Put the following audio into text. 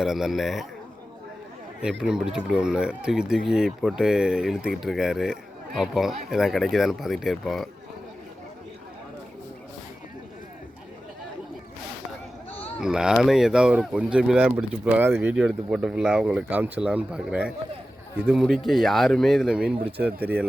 அந்த அண்ணன் எப்படியும் பிடிச்சி விடுவோம்னு தூக்கி தூக்கி போட்டு இழுத்துக்கிட்டு இருக்காரு. பார்ப்போம் எதாவது கிடைக்குதான்னு பார்த்துக்கிட்டே இருப்போம். நானும் ஏதாவது ஒரு கொஞ்சம் மீனாக பிடிச்சி போவாங்க, அது வீடியோ எடுத்து போட்டு ஃபுல்லாக உங்களுக்கு காமிச்சிடலான்னு பார்க்குறேன். இது முடிக்க யாருமே இதில் மீன் பிடிச்சதை தெரியலை.